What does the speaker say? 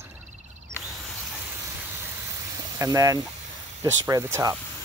And then just spray the top.